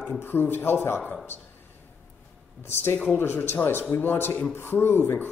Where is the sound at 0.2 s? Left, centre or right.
Left.